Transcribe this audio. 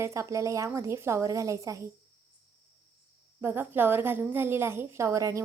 आपल्याला यामध्ये फ्लॉवर घालायचा आहे. बघा, फ्लॉवर घालून झालेला आहे. फ्लॉवर आणि